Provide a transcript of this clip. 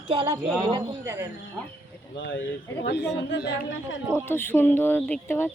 কত সুন্দর দেখতে পাচ্ছ।